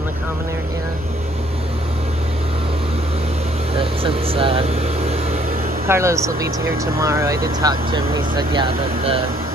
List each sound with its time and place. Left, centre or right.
3.7 s vehicle: right
5.9 s speech: centre